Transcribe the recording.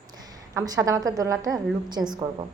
আমার সাদামাটা দোলনাটা look change করব।